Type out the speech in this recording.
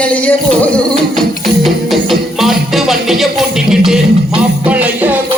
போதும். மாட்டு வண்டிய பூட்டிக்கிட்டு மாப்பிள்ளைய.